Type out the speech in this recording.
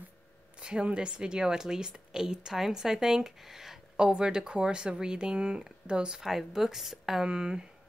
Filmed this video at least 8 times, I think, over the course of reading those 5 books.